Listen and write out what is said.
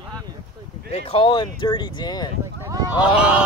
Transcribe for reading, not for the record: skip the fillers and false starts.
They call him Dirty Dan. Oh.